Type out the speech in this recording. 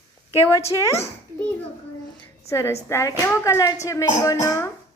કેવો છે? સરસ. તારે કેવો કલર છે મેંગોનો?